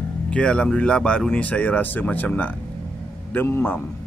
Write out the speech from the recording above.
Okay, alhamdulillah baru ni saya rasa macam nak demam.